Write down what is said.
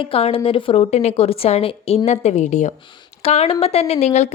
കാണുന്നൊരു ഫ്രൂട്ടിനെ കുറിച്ചാണ് ഇന്നത്തെ വീഡിയോ. കാണുമ്പോൾ തന്നെ നിങ്ങൾക്ക്